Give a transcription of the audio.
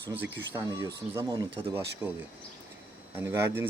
2-3 tane yiyorsunuz ama onun tadı başka oluyor. Hani verdiğiniz